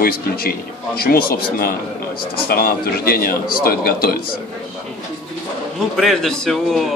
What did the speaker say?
Исключений. К чему, собственно, сторона отверждения стоит готовиться? Ну, прежде всего,